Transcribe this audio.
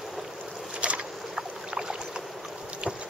(no speech)